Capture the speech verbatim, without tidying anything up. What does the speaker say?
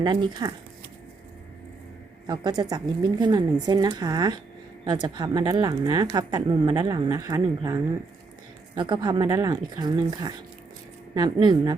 ด้านนี้ค่ะ เราก็จะจับริบบิ้นขึ้นมาหนึ่งเส้นนะคะ เราจะพับมาด้านหลังนะ พับตัดมุมมาด้านหลังนะคะหนึ่งครั้ง แล้วก็พับมาด้านหลังอีกครั้งหนึ่งค่ะ นับหนึ่งนับ